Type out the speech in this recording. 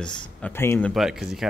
Is a pain in the butt because you